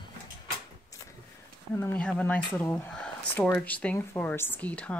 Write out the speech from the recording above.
And then we have a nice little storage thing for ski